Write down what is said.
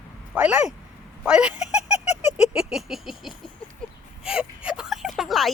ปล่อยเลย ปล่อยเลย โอ๊ยน้ำลาย